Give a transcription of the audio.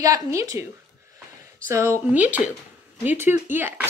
Got Mewtwo. So, Mewtwo. Mewtwo EX.